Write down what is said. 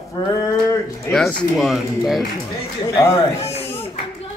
For Casey. Best one, best one. All right.